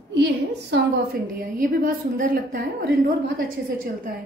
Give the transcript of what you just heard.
ये है song of India, ये भी बहुत सुंदर लगता है और इंडोर बहुत अच्छे से चलता है।